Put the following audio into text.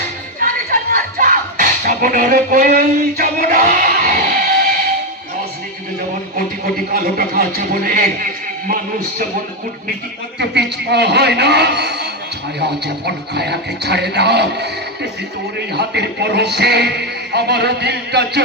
চলে যা, মার যা। যাবো না রে কোয়েল, যাবো না। রাজনীতিতে যেমন কোটি কোটি কালো টাকা আছে বলে মানুষ যেমন কূটনীতি করতে পিছপা হয় না, ছায়া যেমন কায়াকে ছাড়ে না, তেমনি তোর এই হাতের পরশে আমার দিলটা।